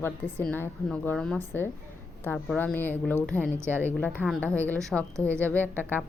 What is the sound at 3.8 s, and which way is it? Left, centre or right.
A woman's voice, centre.